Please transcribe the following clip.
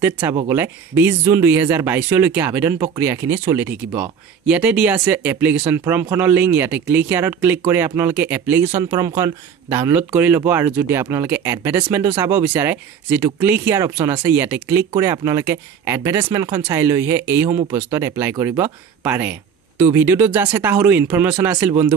Date চাব গ'লে 20 June 2022লৈকে আবেদন প্ৰক্ৰিয়াখিনি চলি থাকিব। ইয়াতে দিয়া আছে এপ্লিকেশ্যন ফৰ্মখনৰ লিংক। ইয়াতে ক্লিক হিয়াৰত ক্লিক কৰি আপোনালোকে এপ্লিকেশ্যন ফৰ্মখন ডাউনলোড কৰি ল'ব। আৰু যদি আপোনালোকে এডভাৰ্টাইজমেণ্টটো চাব বিচাৰে, যিটো click here option আছে, ইয়াতে ক্লিক কৰি আপোনালোকে এডভাৰ্টাইজমেণ্টখন চাই লৈহে এইসমূহ পোষ্টত এপ্লাই কৰিব পাৰে। তো ভিডিঅ'টোত জাষ্ট এটা সৰু ইনফৰমেশ্যন আছিল বন্ধু।